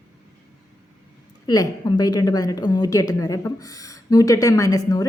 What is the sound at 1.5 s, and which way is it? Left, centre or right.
A woman's voice, centre.